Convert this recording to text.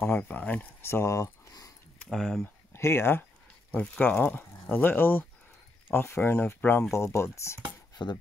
Irvine. So here we've got a little offering of bramble buds for the